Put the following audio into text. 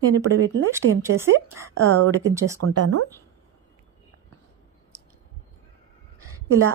నేను ఇప్పుడు వీటిని స్టీమ్ చేసి ఉడికించేసుకుంటాను. ఇలా.